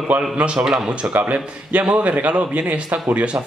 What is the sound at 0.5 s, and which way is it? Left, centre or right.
Speech, centre.